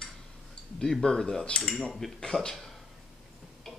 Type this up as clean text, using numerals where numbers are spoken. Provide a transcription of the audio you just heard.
Deburr that so you don't get cut.